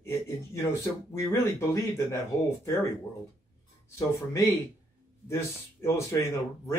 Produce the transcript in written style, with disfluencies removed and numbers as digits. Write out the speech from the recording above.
You know, so we really believed in that whole fairy world. So for me, this illustrating the